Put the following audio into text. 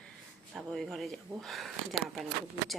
তারপর ওই ঘরে যাবো, জামা প্যান্টগুলো গুছাবো।